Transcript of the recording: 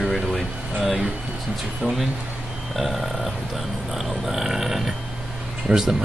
Right away. Since you're filming, hold on, hold on, hold on. Where's the